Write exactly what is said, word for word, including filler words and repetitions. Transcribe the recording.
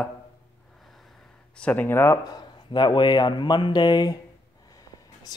Setting it up. That way on Monday, as